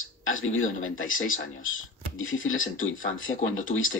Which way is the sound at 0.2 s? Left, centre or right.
Left.